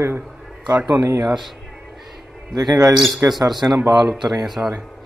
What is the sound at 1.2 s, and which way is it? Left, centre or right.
Music, centre.